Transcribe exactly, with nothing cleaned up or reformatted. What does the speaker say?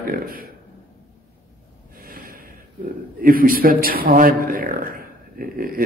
If we spend time there,